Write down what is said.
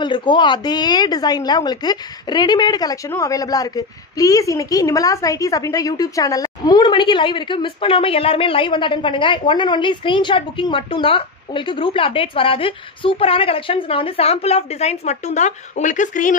இருக்கோ அதே டிசைன்ல உங்களுக்கு ரெடிமேட் கலெக்ஷனும் அவைலபிளா இருக்கு. ப்ளீஸ் இன்னைக்கு நிமலாஸ் நைட்டிஸ் அப்படின்ற யூடியூப் சேனல்ல 3 மணிக்கு லைவ் இருக்கு. மிஸ் பண்ணாம எல்லாருமே லைவ் வந்து அட்டன் பண்ணுங்க. One and only screenshot booking மட்டும் தான், உங்களுக்கு குரூப்ல அப்டேட்ஸ் வராது. சூப்பரான கலெக்ஷன்ஸ். நான் வந்து sample of designs மட்டும் தான் உங்களுக்கு ஸ்கிரீன்ல.